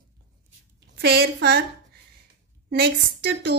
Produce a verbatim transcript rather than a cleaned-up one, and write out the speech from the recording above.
Fare for next two.